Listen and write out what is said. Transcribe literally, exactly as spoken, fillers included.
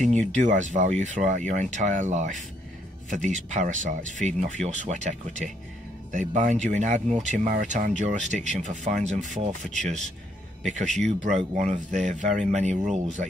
You do has value throughout your entire life for these parasites feeding off your sweat equity. They bind you in Admiralty maritime jurisdiction for fines and forfeitures because you broke one of their very many rules that